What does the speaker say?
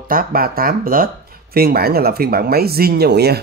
Tab 38 Plus. Phiên bản này là phiên bản máy zin nha mọi người nha.